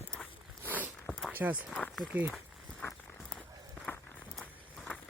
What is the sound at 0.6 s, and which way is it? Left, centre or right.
Zipper, right.